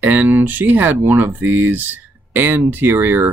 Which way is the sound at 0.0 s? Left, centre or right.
Right.